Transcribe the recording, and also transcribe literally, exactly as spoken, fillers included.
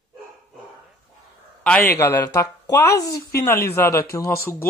Aí, galera, tá quase finalizado aqui o nosso